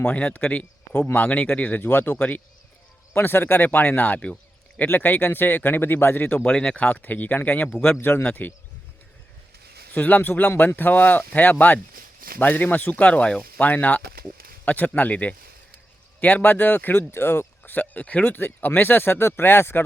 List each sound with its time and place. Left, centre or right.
0.0 s speech: centre
9.9 s speech: left